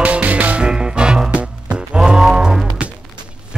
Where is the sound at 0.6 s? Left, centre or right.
Right.